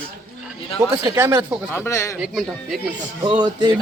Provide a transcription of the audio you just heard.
Focus कर, कॅमेऱ्यात focus. एक मिनिट, एक मिनिट. हो ते.